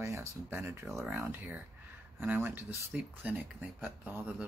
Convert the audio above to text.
I have some Benadryl around here. And I went to the sleep clinic and they put all the little